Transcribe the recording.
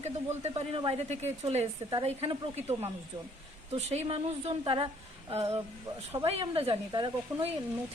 তো বলতে পারি না বাইরে থেকে চলে এসেছে, তারা এখানে প্রকৃত মানুষজন। তো সেই মানুষজন তারা সবাই আমরা জানি তারা কখনোই নথি।